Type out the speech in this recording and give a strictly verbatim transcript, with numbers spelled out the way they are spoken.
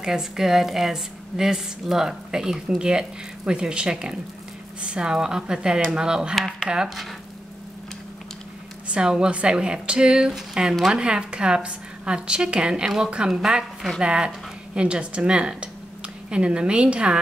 As good as this look that you can get with your chicken. So I'll put that in my little half cup. So we'll say we have two and one half cups of chicken, and we'll come back for that in just a minute. And in the meantime,